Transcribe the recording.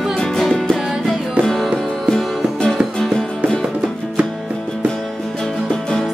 Huwag kang lalayo. Tanong mo.